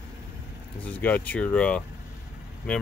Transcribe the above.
This has got your memory.